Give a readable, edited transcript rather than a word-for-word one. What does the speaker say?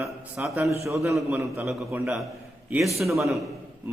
సాతాను శోధనలకు మనం తలొగ్గకుండా యేసును మనం.